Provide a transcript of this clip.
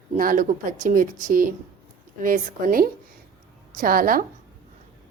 4 పచ్చిమిర్చి వేసుకొని చాలా.